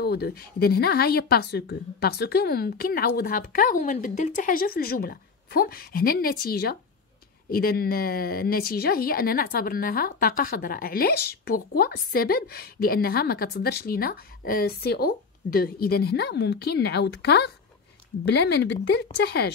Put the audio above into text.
CO2. إذا هنا هي parce que، parce que ممكن نعوضها ب car وما نبدل حتى حاجة في الجملة، مفهوم؟ هنا النتيجة، إذا النتيجة هي اننا اعتبرناها طاقة خضراء. علاش؟ Pourquoi؟ السبب لأنها ما كتصدرش لينا CO2. إذا هنا ممكن نعاود car بلا ما نبدل حتى حاجة.